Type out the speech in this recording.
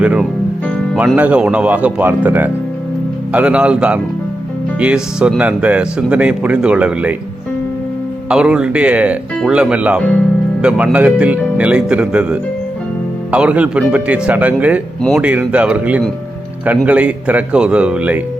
வெறும் மண்ணக உணவாக பார்த்தன. அதனால் தான் இயேசு சொன்ன அந்த சிந்தனையை புரிந்து கொள்ளவில்லை. அவர்களுடைய உள்ளமெல்லாம் இந்த மண்ணகத்தில் நிலைத்திருந்தது. அவர்கள் பின்பற்றிய சடங்குகள் மூடியிருந்த அவர்களின் கண்களை திறக்க உதவவில்லை.